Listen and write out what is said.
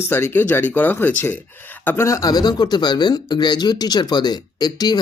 তারিখে জারি করা হয়েছে। আপনারা আবেদন করতে পারবেন গ্র্যাজুয়েট টিচার পদে একটি।